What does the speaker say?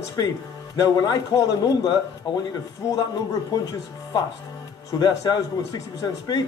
Speed. Now, when I call a number, I want you to throw that number of punches fast. So there, Sarah's going 60% speed.